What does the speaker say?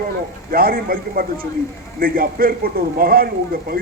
யாரையும் மதிக்க மாட்டேன்னு சொல்லி இன்னைக்கு அப்பேற்பட்ட ஒரு மகான் உங்க பகுதி.